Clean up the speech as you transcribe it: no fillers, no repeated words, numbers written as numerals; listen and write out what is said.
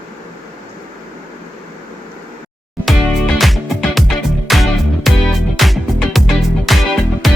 (no speech)